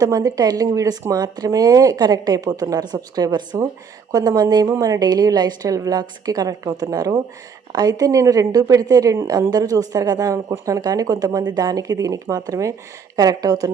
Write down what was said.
కొంతమంది టైలరింగ్ వీడియోస్కి మాత్రమే కనెక్ట్ అయిపోతున్నారు సబ్స్క్రైబర్సు. కొంతమంది ఏమో మన daily life style వ్లాగ్స్కి connect అవుతున్నారు. అయితే నేను రెండు పెడితే అందరూ చూస్తారు కదా అని అనుకుంటున్నాను, కానీ కొంతమంది దానికి దీనికి మాత్రమే కనెక్ట్ అవుతున్నారు.